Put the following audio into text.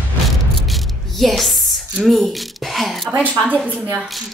Yes, me, Pam. Aber entspann dich ein bisschen mehr.